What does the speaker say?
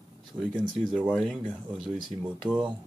So you can see the wiring of the AC motor.